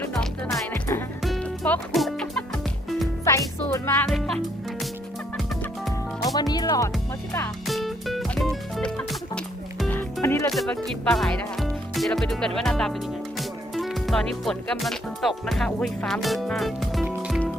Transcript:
ลูกน้องเจ้านายนะ พ่อครู ใส่สูทมาเลยค่ะ เอาวันนี้หลอดมาชิตา วันนี้เราจะมากินปลาไหลนะคะ เดี๋ยวเราไปดูกันว่าหน้าตาเป็นยังไง ตอนนี้ฝนกำลังตกนะคะอุ้ยฟ้ามืดมาก